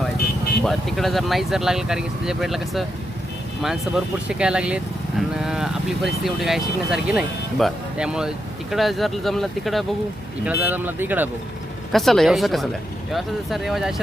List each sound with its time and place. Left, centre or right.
0.6 s speech: centre